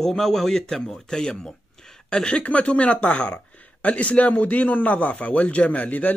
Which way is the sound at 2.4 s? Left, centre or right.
Left.